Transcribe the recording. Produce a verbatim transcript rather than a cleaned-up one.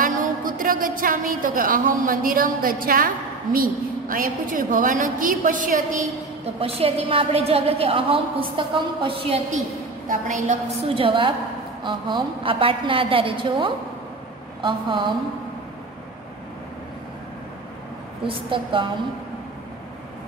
કુત્ર ગચ્છામિ? તો કે અહમ મંદિરમ ગચ્છામિ. અહીંયા પૂછ્યું ભવાન કી પશ્યતિ? તો પશ્યતિમાં આપણે જવાબ લખીએ અહમ પુસ્તકમ પશ્યતિ. તો આપણે અહીં લખશું જવાબ અહમ, આ પાઠના આધારે છો, અહમ પુસ્તકમ.